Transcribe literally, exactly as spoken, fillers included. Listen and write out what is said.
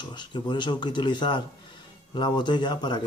Que por eso hay que utilizar la botella para que